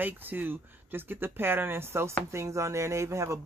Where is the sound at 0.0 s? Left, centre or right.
Right.